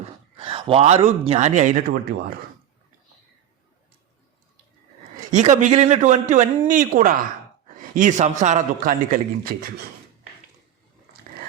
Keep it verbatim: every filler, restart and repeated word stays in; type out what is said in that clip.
వారు జ్ఞాని అయినటువంటి వారు. ఇక మిగిలినటువంటివన్నీ కూడా ఈ సంసార దుఃఖాన్ని కలిగించేటివి.